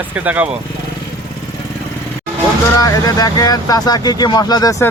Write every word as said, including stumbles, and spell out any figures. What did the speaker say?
আজকে দেখাবো। বন্ধুরা, এদের দেখেন চাচা কি কি মশলা দিচ্ছে।